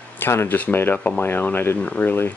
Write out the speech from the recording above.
Kind of just made up on my own. I didn't really.